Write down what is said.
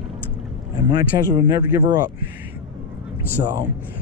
And my intention was never to give her up. So.